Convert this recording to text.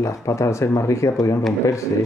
Las patas, al ser más rígidas, podrían romperse.